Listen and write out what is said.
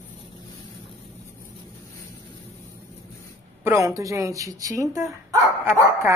Pronto, gente, tinta aplicada.